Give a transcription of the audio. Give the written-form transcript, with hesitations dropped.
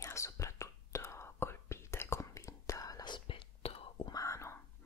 Mi ha soprattutto colpita e convinta l'aspetto umano.